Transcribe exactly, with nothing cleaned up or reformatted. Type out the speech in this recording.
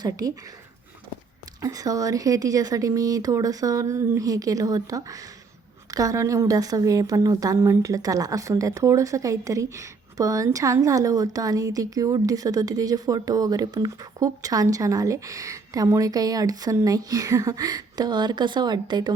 साठी. सर हे तिच्यासाठी मी थोडंसं हे केलं होतं, कारण एवढासा वेळ पण नव्हता आणि म्हटलं चला असून द्या थोडंसं काहीतरी, पण छान झालं होतं आणि ती क्यूट दिसत होती. तिचे फोटो वगैरे पण खूप छान छान आले, त्यामुळे काही अडचण नाही. तर कसं वाटतंय?